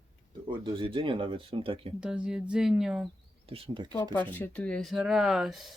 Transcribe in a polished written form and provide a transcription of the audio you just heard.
Do zjedzyniŏ nawet sōm take. Do zjedzyniŏ. Tyż sōm take. Popatrzcie, tu je raz,